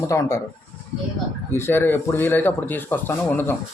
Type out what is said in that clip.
అమ్ముతూ ఉంటారు. ఈసారి ఎప్పుడు వీలైతే అప్పుడు తీసుకొస్తాను, వండుదాం.